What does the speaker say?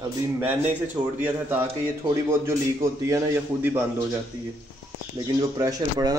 अभी मैंने इसे छोड़ दिया था ताकि ये थोड़ी बहुत जो लीक होती है ना, ये खुद ही बंद हो जाती है, लेकिन जो प्रेशर पड़ा ना।